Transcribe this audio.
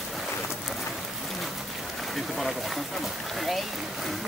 Det är inte bara gatan som är mörk. Nej.